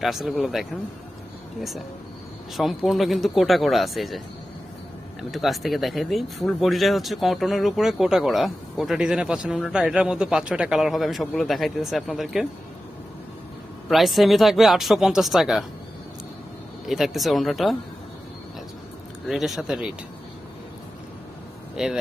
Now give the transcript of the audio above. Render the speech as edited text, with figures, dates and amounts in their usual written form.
টার্সেলগুলো দেখেন, ঠিক আছে? সম্পূর্ণ কিন্তু কোটা করা আছে। এই যে আমি একটু কাছ থেকে দেখাই দিই, ফুল বডিটা হচ্ছে কটনের উপরে কোটা করা, কোটা ডিজাইনে পাচ্ছেন ওনাটা। এটার মধ্যে 5-6টা কালার হবে, আমি সবগুলো দেখাইতেছি আপনাদেরকে। প্রাইস সেমই থাকবে 850 টাকা। এই থাকতেছে ওনাটা, রেডের সাথে রেড। এই।